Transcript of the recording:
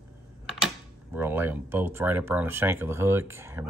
We're gonna lay them both right up around the shank of the hook, and